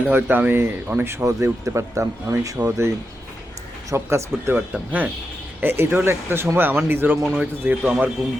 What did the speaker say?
হয়তো আমি অনেক সহজেই উঠতে পারতাম, অনেক সহজেই সব কাজ করতে পারতাম। হ্যাঁ, এটা হলো একটা সময় আমার নিজেরও মনে হইতো, যেহেতু আমার ঘুম।